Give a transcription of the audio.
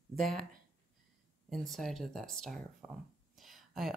That inside of that styrofoam. I